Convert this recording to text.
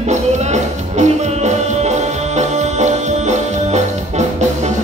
Lástima.